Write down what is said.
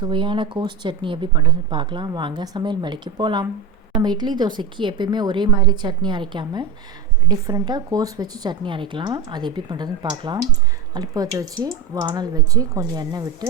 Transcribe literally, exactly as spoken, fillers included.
சுவையான கோஸ் சட்னி எப்படி பண்ணுறதுன்னு பார்க்கலாம். வாங்க சமையல் மேடைக்கு போகலாம். நம்ம இட்லி தோசைக்கு எப்பயுமே ஒரே மாதிரி சட்னி அரைக்காமல் டிஃப்ரெண்ட்டாக கோஸ் வச்சு சட்னி அரைக்கலாம். அது எப்படி பண்ணுறதுன்னு பார்க்கலாம். அடுப்பு வச்சு வானல் வச்சு கொஞ்சம் எண்ணெய் விட்டு.